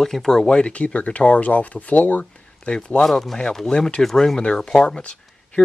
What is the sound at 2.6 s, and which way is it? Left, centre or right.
Speech, left.